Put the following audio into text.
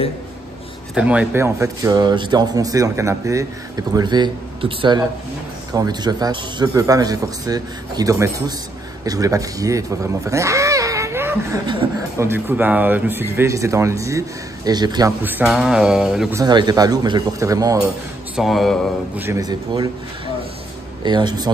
C'est tellement épais en fait que j'étais enfoncé dans le canapé et pour me lever toute seule, comment veux-tu que je fasse? Je peux pas, mais j'ai forcé, parce qu'ils dormaient tous et je voulais pas crier, il faut vraiment faire. Donc du coup, ben, je me suis levé, j'étais dans le lit et j'ai pris un coussin. Le coussin, ça n'était pas lourd, mais je le portais vraiment sans bouger mes épaules. Et je me suis